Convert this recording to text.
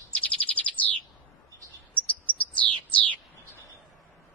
(no speech)